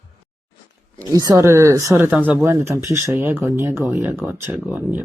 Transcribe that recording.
I sorry, sorry tam za błędy, tam piszę jego, niego, jego, czego, nie.